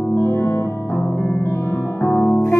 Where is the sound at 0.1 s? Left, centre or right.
Left.